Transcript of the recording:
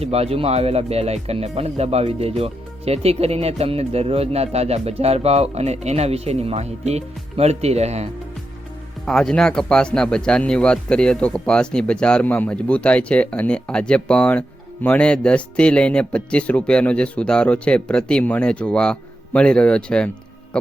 બાજુમાં આવેલા બેલ આઇકનને પણ દબાવી દેજો, જેથી કરીને તમને દરરોજના તાજા બજાર ભાવ અને એના વિશેની માહિતી મળતી રહે. આજના કપાસના બજારની વાત કરીએ તો કપાસની બજારમાં મજબૂતાઈ છે અને આજે પણ મણે 10થી લઈને 25 રૂપિયાનો જે સુધારો છે પ્રતિ મણે જોવા મળી રહ્યો છે.